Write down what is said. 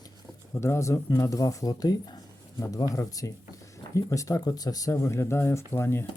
Одразу на два флоти, на два гравці. І ось так от це все виглядає в плані.